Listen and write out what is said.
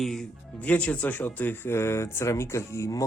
Wiecie coś o tych ceramikach i